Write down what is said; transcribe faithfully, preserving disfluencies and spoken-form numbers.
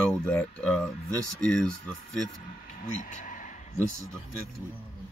Know that uh, this is the fifth week. This is the fifth week.